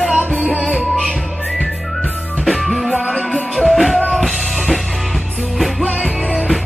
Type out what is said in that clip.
I behave. You wanna control, so we waited.